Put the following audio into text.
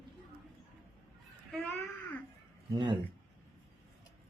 என்னது?